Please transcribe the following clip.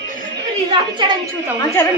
Please आप चरण छूता हूँ। चरण।